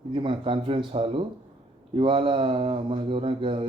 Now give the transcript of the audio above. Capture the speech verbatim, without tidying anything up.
ఇది మన conference hall. ఇవాళ మనకు ఎవరైనా.